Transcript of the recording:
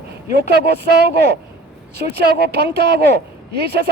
욕하고 싸우고 술 취하고 방탕하고 이 세상.